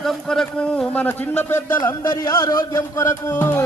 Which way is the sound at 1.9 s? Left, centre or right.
Left.